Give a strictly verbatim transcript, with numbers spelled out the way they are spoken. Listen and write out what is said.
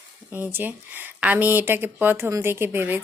এই যে আমি এটাকে প্রথম দেখে ভেবেছি।